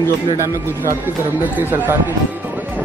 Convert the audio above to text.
जो अपने टाइम में गुजरात के गवर्नर थे, सरकार के।